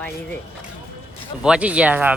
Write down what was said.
પહોંચી ગયા.